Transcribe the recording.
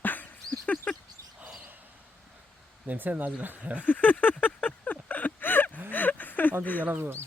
냄새 나지 않아요? 아무튼 여러분.